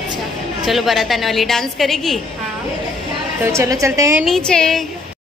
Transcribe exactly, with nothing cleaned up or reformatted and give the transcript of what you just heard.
अच्छा चलो बारात आने वाली, डांस करेगी? हाँ। तो चलो चलते हैं नीचे।